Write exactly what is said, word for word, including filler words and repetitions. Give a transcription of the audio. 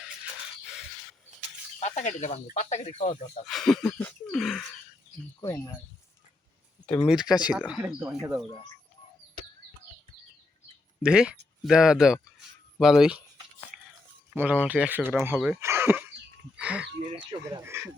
পাতা কেটে ভাঙবো, পাতা কেটে সহজ দরকার। কই না। এটা মিরকা ছিল। পাতা কেটে ভাঙে দাও। দেখি, দাও দাও, ভালোই, মোটামুটি একশো গ্রাম হবে। একশো গ্রাম।